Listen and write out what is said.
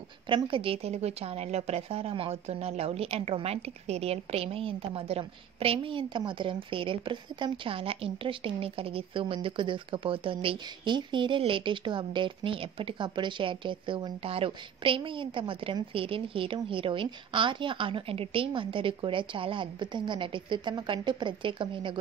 ప్రముఖ జీ తెలుగు ఛానల్లో ప్రసారం అవుతున్న lovely and romantic serial Prema Entha Madhuram. Prema Entha Madhuram serial ప్రస్తుతం చాలా ఇంట్రెస్టింగ్ని కలిగిస్తూ ముందుకు దూసుకుపోతుంది. ఈ సీరియల్ లేటెస్ట్ అప్డేట్స్ని ఎప్పటికప్పుడు షేర్ చేస్తూ ఉంటారు. Prema Entha Madhuram serial hero heroine Arya, Anu and team అందరూ కూడా చాలా అద్భుతంగా నటిస్తూ తమకంటూ ప్రత్యేకమైన